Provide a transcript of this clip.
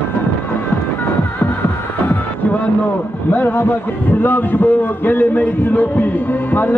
Ciwanno, merhaba, silav ji bo gelê me yê Silopî.